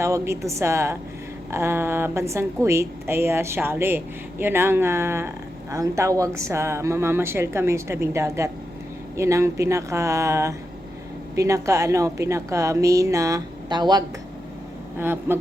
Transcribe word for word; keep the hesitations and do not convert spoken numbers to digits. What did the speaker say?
Tawag dito sa ah, bansang Kuwait ay uh, chalet. Yun ang ah, ang tawag sa mamamasyal kami sa tabing dagat. Yun ang pinaka pinaka ano, pinaka main na tawag. Ah, mag